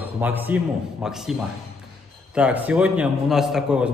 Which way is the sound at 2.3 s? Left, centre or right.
Centre.